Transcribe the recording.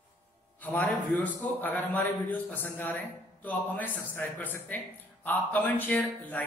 हमारे व्यूअर्स को अगर हमारे वीडियोस पसंद आ रहे हैं तो आप हमें सब्सक्राइब कर सकते हैं। आप comment, share, like.